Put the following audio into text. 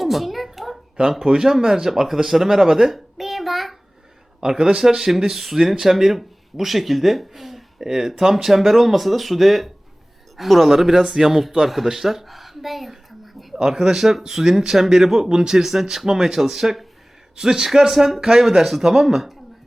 Mı? İçine koy. Tamam, koyacağım, vereceğim. Arkadaşlara merhaba de. Merhaba. Arkadaşlar, şimdi Sude'nin çemberi bu şekilde. Tam çember olmasa da Sude buraları biraz yamulttu arkadaşlar. Ben yaptım anne. Arkadaşlar, Sude'nin çemberi bu. Bunun içerisinden çıkmamaya çalışacak. Sude, çıkarsan kaybedersin, tamam mı? Tamam.